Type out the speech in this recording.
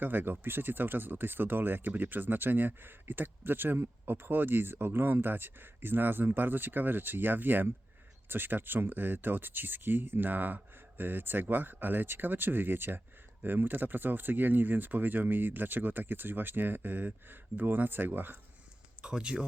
Ciekawego. Piszecie cały czas o tej stodole, jakie będzie przeznaczenie i tak zacząłem obchodzić, oglądać i znalazłem bardzo ciekawe rzeczy. Ja wiem, co świadczą te odciski na cegłach, ale ciekawe, czy wy wiecie. Mój tata pracował w cegielni, więc powiedział mi, dlaczego takie coś właśnie było na cegłach. Chodzi o